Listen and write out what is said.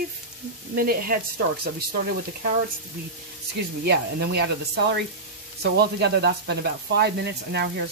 Minute head start. So we started with the carrots, and then we added the celery. So altogether, that's been about 5 minutes. And now here's